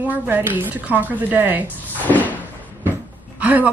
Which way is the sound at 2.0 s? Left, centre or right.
Left.